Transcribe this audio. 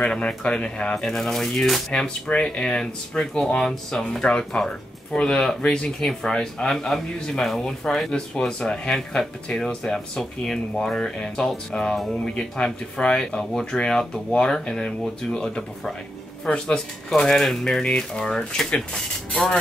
I'm gonna cut it in half, and then I'm gonna use Pam spray and sprinkle on some garlic powder. For the Raising Cane's fries, I'm using my own fries. This was hand-cut potatoes that I'm soaking in water and salt. When we get time to fry, we'll drain out the water and then we'll do a double fry. First, let's go ahead and marinate our chicken. For our